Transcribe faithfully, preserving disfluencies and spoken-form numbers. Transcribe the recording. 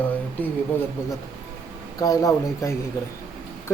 T V बघत बघत काय लावलंय काय इकडे.